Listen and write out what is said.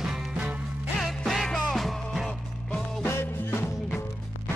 And take her away from you.